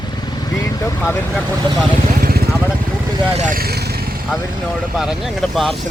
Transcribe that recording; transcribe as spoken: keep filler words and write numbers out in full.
വീണ്ടും അവരിനെ കൊണ്ട് പറഞ്ഞ് അവിടെ കൂട്ടുകാരാക്കി അവരിനോട് പറഞ്ഞ് ഞങ്ങളുടെ പാർസൽ.